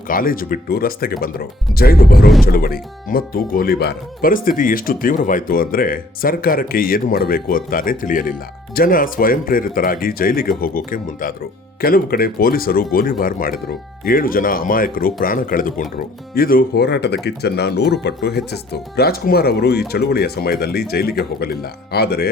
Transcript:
College ಬಿಟ್ಟು ರಸ್ತೆಗೆ ಬಂದರು. ಜೈಲು ಭರೋ ಚಳುವಳಿ ಮತ್ತು ಗೋಲಿಬಾರ್. ಪರಿಸ್ಥಿತಿ ಎಷ್ಟು ತೀವ್ರವಾಯಿತು ಅಂದ್ರೆ ಸರ್ಕಾರಕ್ಕೆ ಏನು ಮಾಡಬೇಕು ಅಂತಾನೆ ತಿಳಿಯಲಿಲ್ಲ. ಜನ ಸ್ವಯಂ ಪ್ರೇರಿತರಾಗಿ ಜೈಲಿಗೆ ಹೋಗೋಕೆ ಮುಂದಾದ್ರು. ಕೆಲವು ಕಡೆ ಪೊಲೀಸರು ಗೋಲಿಬಾರ್ ಮಾಡಿದ್ರು. 7 ಜನ ಅಮಾಯಕರು ಪ್ರಾಣ ಕಳೆದುಕೊಂಡ್ರು. ಇದು ಹೋರಾಟದ ಕಿಚ್ಚನ್ನ 100 ಪಟ್ಟು ಹೆಚ್ಚಿಸಿತು. ರಾಜ್ಕುಮಾರ್ ಅವರು ಈ ಚಳುವಳಿಯ ಸಮಯದಲ್ಲಿ ಜೈಲಿಗೆ ಹೋಗಲಿಲ್ಲ. ಆದರೆ